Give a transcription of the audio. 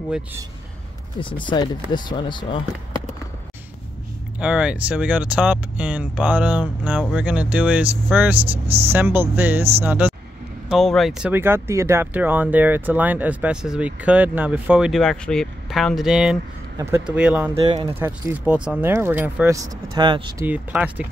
which is inside of this one as well. Alright, so we got a top and bottom. Now what we're gonna do is first assemble this. Now it does. Alright, so we got the adapter on there. It's aligned as best as we could. Now before we do actually pound it in and put the wheel on there and attach these bolts on there, we're gonna first attach the plastic.